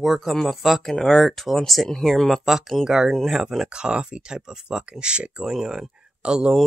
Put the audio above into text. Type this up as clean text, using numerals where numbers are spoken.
Work on my fucking art while I'm sitting here in my fucking garden having a coffee type of fucking shit going on. Alone.